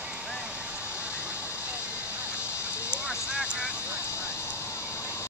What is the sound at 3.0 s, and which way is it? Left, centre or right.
Vehicle, right.